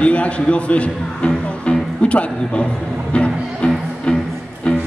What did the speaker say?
You actually go fishing? We tried to do both. Yeah.